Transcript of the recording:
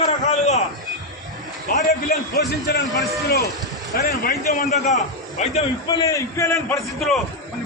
రకాలుగా భార్య పిల్లలు పోషించలేని పరిస్థితిలో, సరైన వైద్యం అందక వైద్యం ఇప్పలేని పరిస్థితిలో. కొన్ని.